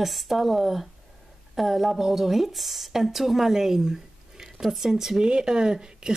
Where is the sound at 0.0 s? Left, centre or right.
Centre.